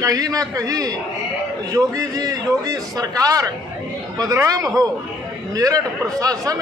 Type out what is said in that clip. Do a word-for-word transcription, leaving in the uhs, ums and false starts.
कहीं ना कहीं योगी जी, योगी सरकार बदनाम हो, मेरठ प्रशासन।